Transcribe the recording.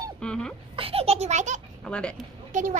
Mm-hmm. Did you like it? I love it. Can you